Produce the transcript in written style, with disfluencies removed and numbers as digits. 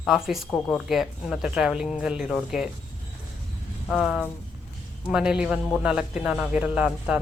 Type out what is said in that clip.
ಆಫೀಸ್ಗೆ ಹೋಗೋರಿಗೆ ಮತ್ತು ಟ್ರಾವೆಲಿಂಗಲ್ಲಿರೋರಿಗೆ, ಮನೇಲಿ ಒಂದು 3-4 ದಿನ ನಾವಿರಲ್ಲ ಅಂತ.